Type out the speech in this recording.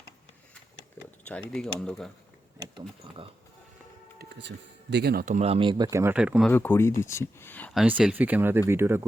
দেখতে পাচ্ছ চারিদিকে অন্ধকার, একদম ফাঁকা, ঠিক আছে। দেখে নাও তোমরা, আমি একবার ক্যামেরাটা এরকমভাবে ঘুরিয়ে দিচ্ছি, আমি সেলফি ক্যামেরাতে ভিডিওটা।